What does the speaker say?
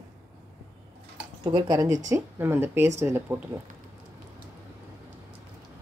Sugar கரைஞ்சிச்சு, நம்ம அந்த paste இதில் போட்டுடலாம்.